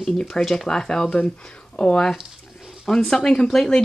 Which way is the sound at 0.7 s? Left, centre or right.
Centre.